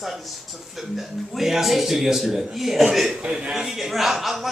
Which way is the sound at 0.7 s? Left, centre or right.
Centre.